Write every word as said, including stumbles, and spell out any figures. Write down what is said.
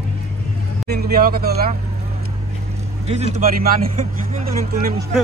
दिन को ब्याह का तोला जिस दिन तुम्हारी माँ ने जिस दिन तुमने तूने।